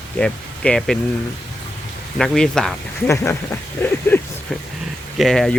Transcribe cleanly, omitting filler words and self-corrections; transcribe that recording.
แกเป็น นักวิทยาศาสตร์ แกอายุ